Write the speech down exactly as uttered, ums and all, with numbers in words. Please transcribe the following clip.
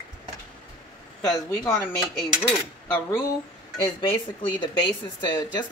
Because we're gonna make a roux. A roux is basically the basis to just